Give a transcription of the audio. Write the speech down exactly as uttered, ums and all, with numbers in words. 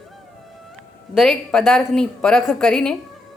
દરેક પદાર્થની પરખ કરીને.